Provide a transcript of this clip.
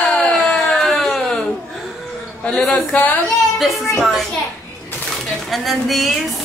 A little cup. This is mine. And then these.